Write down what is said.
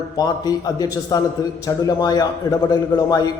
Party അധ്യക്ഷ സ്ഥാനത്ത് ചടുലമായ ഇടപെടലുകളുമായി.